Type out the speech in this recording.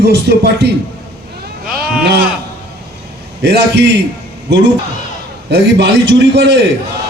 গ্রস্ত পার্টি না। এরা কি গরু, এরা কি বালি চুরি করে?